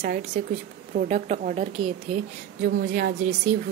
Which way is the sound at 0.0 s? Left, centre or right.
Right.